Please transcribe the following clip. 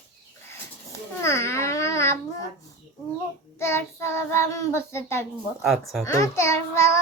না, আমার আব্বু ট্রাক চালাবে, আমি বসে থাকবো। আচ্ছা, তো ট্রাক।